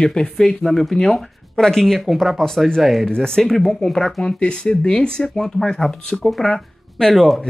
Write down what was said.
Dia perfeito, na minha opinião, para quem quer comprar passagens aéreas. É sempre bom comprar com antecedência, quanto mais rápido você comprar, melhor.